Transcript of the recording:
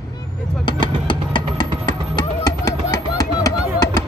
Et toi?